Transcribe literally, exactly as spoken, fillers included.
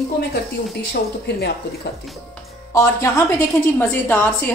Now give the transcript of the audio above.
इनको मैं करती हूँ डिश आउट, तो फिर मैं आपको दिखाती हूँ। और यहाँ पे देखें जी मज़ेदार से।